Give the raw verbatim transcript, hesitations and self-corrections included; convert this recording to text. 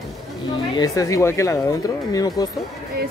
¿Y esta es igual que la de adentro? ¿El mismo costo?